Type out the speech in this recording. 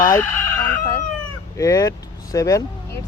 5 15 87। 8।